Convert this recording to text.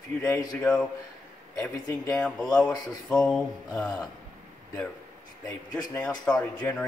Few days ago. Everything down below us is full. They've just now started generating.